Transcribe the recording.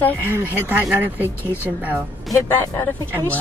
And hit that notification bell. Hit that notification.